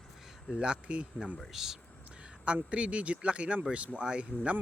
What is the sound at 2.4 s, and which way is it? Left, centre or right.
Speech, right.